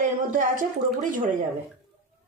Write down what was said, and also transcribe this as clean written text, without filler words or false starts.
এর মধ্যে আছে পুরোপুরি ঝরে যাবে।